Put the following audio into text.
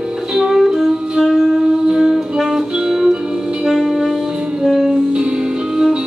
(no speech)